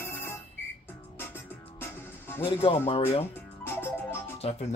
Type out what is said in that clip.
Way to go, Mario. Time for